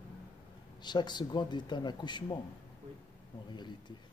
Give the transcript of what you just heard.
Chaque seconde est un accouchement, en réalité.